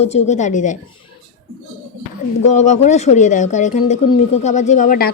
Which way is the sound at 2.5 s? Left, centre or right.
Left.